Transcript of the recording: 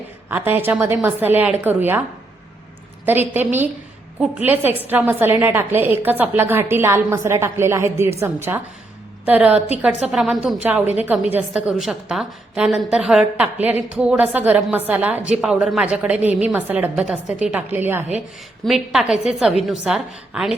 आता ह्याच्यामध्ये मसाले ॲड करूया. तर इथे मी कुठलेच एक्स्ट्रा मसाले नाही टाकले, एकच आपला घाटी लाल मसाला टाकलेला आहे 1.5 चमचा. तर तिखटचं प्रमाण तुमच्या आवडीने कमी जास्त करू शकता. त्यानंतर हळद टाकली आणि थोडासा गरम मसाला, जी पावडर माझ्याकडे नेहमी मसाला डब्यात असते ती टाकलेली आहे. मीठ टाकायचे चवीनुसार आणि.